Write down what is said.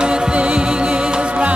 Everything is right.